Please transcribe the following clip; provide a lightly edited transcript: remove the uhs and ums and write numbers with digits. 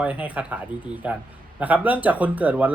อยให้คาถาดีๆกันนะครับ เริ่มจากคนเกิดวัน